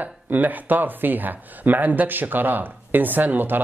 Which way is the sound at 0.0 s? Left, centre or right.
Right.